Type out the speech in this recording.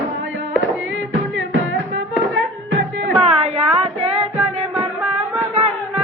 మాయాతీతుని మర్మము గన్నటి. మాయాతీతుని మర్మము గన్న.